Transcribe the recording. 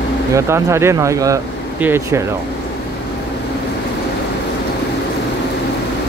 一个单插电脑，一个 DHL。